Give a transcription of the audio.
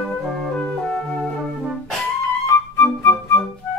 (no speech)